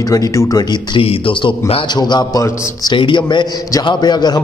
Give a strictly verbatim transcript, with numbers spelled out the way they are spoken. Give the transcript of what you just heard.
twenty two twenty three. दोस्तों, match होगा Perth stadium में, जहां पे अगर हम।